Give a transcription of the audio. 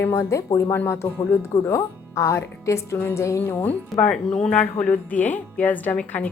এর মধ্যে পরিমাণ মতো হলুদ গুঁড়ো আর টেস্ট অনুযায়ী নুন। এবার নুন আর হলুদ দিয়ে পেঁয়াজটা আমি খানিক।